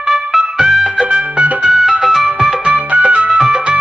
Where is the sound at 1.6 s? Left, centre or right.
Right.